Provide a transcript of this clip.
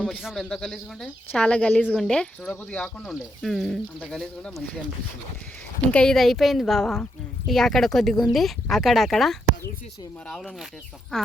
వచ్చినప్పుడు ఎంత గలీజ్గా ఉండే, చాలా గలీజ్గా ఉండే, చూడబుద్ధి కాకుండా ఉండే, అంత గలీజ్గా ఉండే మంచిగా అనిపిస్తుంది. ఇంకా ఇది అయిపోయింది బావా. ఇక అక్కడ కొద్దిగా ఉంది, అక్కడక్కడ. అది ఊడ్చేసి మరి ఆవులను కట్టేస్తాం.